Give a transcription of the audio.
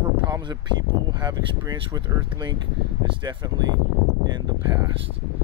Problems that people have experienced with Earthlink is definitely in the past.